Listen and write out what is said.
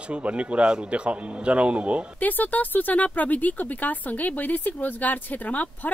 छु भन्ने कुराहरू जनाउनु भयो। त्यसो त सूचना प्रविधिको विकाससँगै वैदेशिक रोजगार क्षेत्रमा फरक।